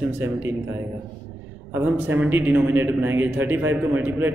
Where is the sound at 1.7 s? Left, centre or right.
Right.